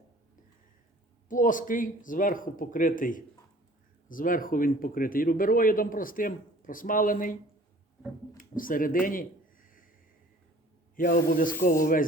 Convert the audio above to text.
Плоский, зверху він покритий рубероїдом простим, просмалений. Всередині я обов'язково весь.